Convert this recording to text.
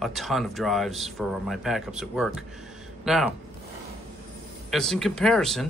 A ton of drives for my backups at work. Now, as in comparison,